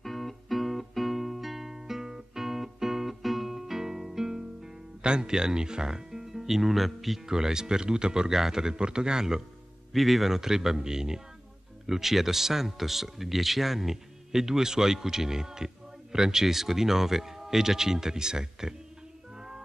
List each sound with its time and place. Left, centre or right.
0.0 s music: centre
5.0 s speech: right; by 7.2 s centre
7.2 s a man's voice: centre
8.3 s a man's voice: centre
9.9 s speech: centre
11.8 s speech: centre